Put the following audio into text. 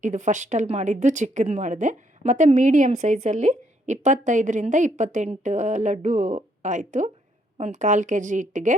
ಇದು ಫಸ್ಟಲ್ಲಿ ಮಾಡಿದ್ದು ಚಿಕ್ಕದು ಮಾಡಿದೆ. ಮತ್ತು ಮೀಡಿಯಮ್ ಸೈಜಲ್ಲಿ 25ರಿಂದ 28 ಲಡ್ಡು ಆಯಿತು ಒಂದು 1/4 kg ಹಿಟ್ಟಿಗೆ.